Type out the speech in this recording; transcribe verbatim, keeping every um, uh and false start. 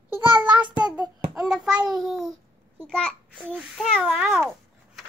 He got lost in the, in the fire. He he got his tail out.